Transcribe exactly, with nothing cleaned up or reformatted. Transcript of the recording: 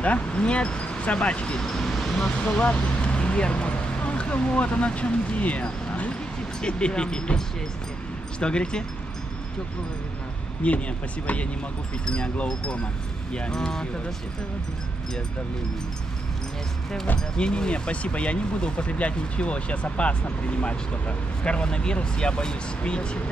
Да? Нет. Собачки. У нас салат и вермут. Ах, вот оно в чем дело. Будете пятьдесят грамм для счастья? Что говорите? Теплого вина. Не-не, спасибо, я не могу пить, у меня глаукома. Я не пью А, тогда вообще. святой воды. Я с давлением. У меня святая вода. Не-не-не, спасибо, я не буду употреблять ничего, сейчас опасно принимать что-то. Коронавирус, я боюсь пить.